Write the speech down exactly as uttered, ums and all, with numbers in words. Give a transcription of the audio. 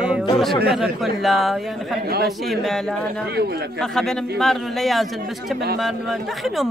وشكرا كلها يعني خلي بسيمة لا أنا خبينا مارنو ليازل بس تمل مارنو دخلوا.